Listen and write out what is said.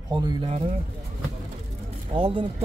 Qol uylari. Oldini.